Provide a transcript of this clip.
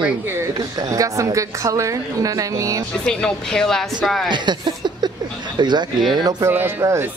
Right here. Look at that. You got some good color, you know what I mean? This ain't no pale ass fries. Exactly, ain't no pale ass fries.